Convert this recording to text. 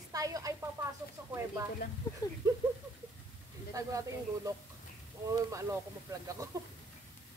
Tayo ay papasok sa kuweba. Dito lang. Tago natin yung gulok. Oo, maano ako, ma-vlog ako.